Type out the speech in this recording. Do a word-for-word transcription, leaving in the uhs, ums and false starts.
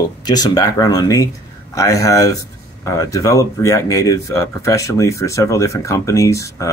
Just some background on me. I have uh, developed React Native uh, professionally for several different companies. Uh,